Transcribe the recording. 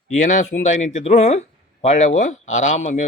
ಏನ ಸುಂದಾಗಿ ನಿಂತಿದ್ರು ಹೊಳ್ಳೆವು ಆರಾಮ ಮೇವು.